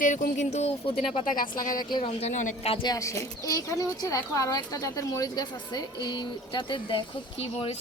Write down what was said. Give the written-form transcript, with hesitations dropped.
এরকম কিন্তু পুদিনা পাতা গাছ লাগায় রাখলে রমজানে অনেক কাজে আসে। এইখানে হচ্ছে দেখো আরো একটা জাতের মরিচ গাছ আছে, এইটাতে দেখো কি মরিচ।